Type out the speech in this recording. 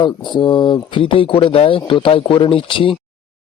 ফ্রিতেই করে দেয়, তো তাই করে নিচ্ছি।